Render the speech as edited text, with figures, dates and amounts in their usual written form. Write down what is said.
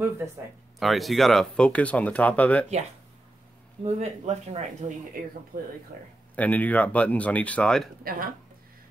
Move this thing. All right, so you got to focus on the top of it? Yeah. Move it left and right until you're completely clear. And then you got buttons on each side? Uh-huh.